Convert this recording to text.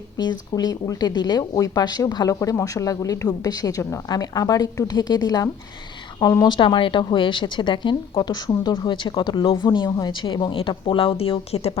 পিসগুলি উল্টে দিলে ওই পাশেও ভালো করে মশলাগুলি ঢুকবে, সেজন্য আমি আবার একটু ঢেকে দিলাম। অলমোস্ট আমার এটা হয়ে এসেছে। দেখেন কত সুন্দর হয়েছে, কত লোভনীয় হয়েছে এবং এটা পোলাও দিয়েও খেতে।